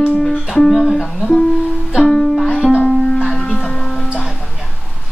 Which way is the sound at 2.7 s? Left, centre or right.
Centre.